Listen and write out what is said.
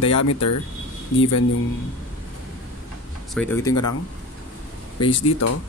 Diameter given yung, so wait, ulitin ko lang. Base dito.